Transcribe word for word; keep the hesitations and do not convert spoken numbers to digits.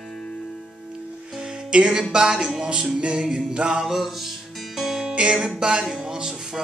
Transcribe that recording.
Everybody wants a million dollars. Everybody wants a